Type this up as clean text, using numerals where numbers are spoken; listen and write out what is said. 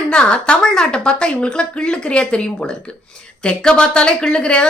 தமிழ்நாட்டை பார்த்தா இவங்களுக்குலாம் கிள்ளுக்கிறியா தெரியும் போல இருக்கு. தெக்க பார்த்தாலே கிள்ளுக்கிறியா.